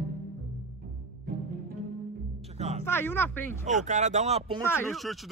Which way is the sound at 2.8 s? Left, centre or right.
Centre.